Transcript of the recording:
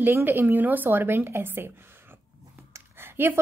Linked immunosorbent assay. ये।